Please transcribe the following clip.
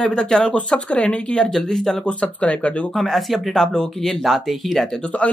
अभी तक चैनल को सब्सक्राइब नहीं किया यार, जल्दी से चैनल को सब्सक्राइब कर दो, क्योंकि हम ऐसी अपडेट आप लोगों के लिए लाते ही रहते हैं। दोस्तों।